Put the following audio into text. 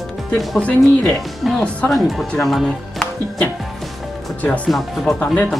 で、小銭入れもさらにこちらがね、1点、こちらスナップボタンで留